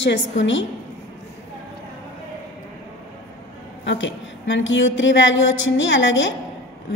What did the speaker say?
చేసుకుని ఓకే, మనకి U3 value వచ్చింది, అలాగే.